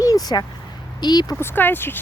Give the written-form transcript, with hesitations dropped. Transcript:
І пропускаючи.